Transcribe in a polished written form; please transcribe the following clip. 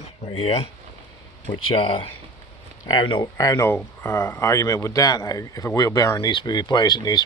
Right here, which I have no argument with that. If a wheel bearing needs to be replaced, it needs to